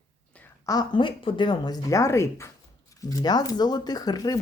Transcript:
А ми подивимось для риб, для золотих риб.